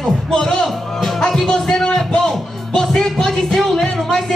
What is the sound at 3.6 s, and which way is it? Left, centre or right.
Speech, centre.